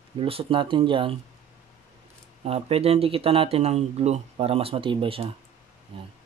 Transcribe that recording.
Lulusot natin dyan. Pwede hindi kita natin ng glue para mas matibay siya. Ayan.